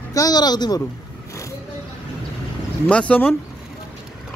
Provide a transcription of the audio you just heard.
कहाँ गएर आएको तिमीहरू? मासम्म?